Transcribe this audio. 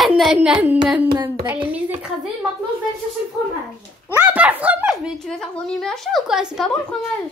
Elle est mise écrasée, maintenant je vais aller chercher le fromage. Non, pas le fromage, mais tu veux faire vomir un chat ou quoi? C'est pas bon le fromage.